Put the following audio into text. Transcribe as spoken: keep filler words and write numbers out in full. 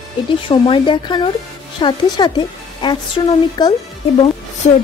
এটি সময় দেখানোর সাথে সাথে অ্যাস্ট্রোনমিক্যাল এবং।